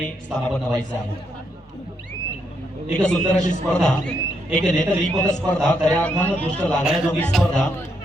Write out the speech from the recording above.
स्थानापन्न व्हायचं आहे. एक सुंदर अशी स्पर्धा, एक नेत्रदीपक स्पर्धा, खऱ्या अर्थानं दृष्ट लागण्याजोगी स्पर्धा.